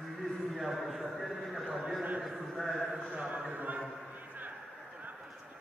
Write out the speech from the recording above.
В связи с неявкой соперника победа присуждается Шапкину.